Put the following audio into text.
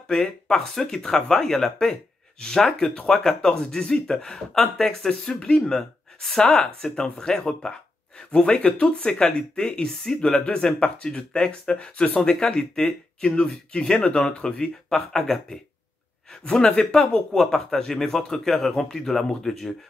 Paix par ceux qui travaillent à la paix. Jacques 3, 14, 18. Un texte sublime. Ça, c'est un vrai repas. Vous voyez que toutes ces qualités ici, de la deuxième partie du texte, ce sont des qualités qui viennent dans notre vie par agapé. Vous n'avez pas beaucoup à partager, mais votre cœur est rempli de l'amour de Dieu.